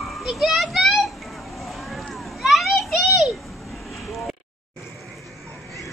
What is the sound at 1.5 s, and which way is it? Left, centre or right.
Vehicle, centre.